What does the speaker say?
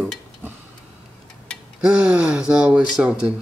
It's always something.